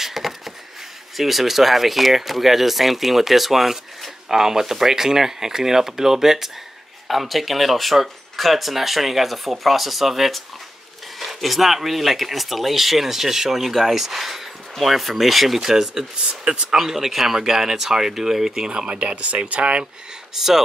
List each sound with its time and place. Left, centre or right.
0.0 s a sound: centre
1.1 s speech: centre
15.6 s speech: centre
16.3 s speech: right
16.7 s speech: centre
18.7 s speech: right
20.3 s speech: centre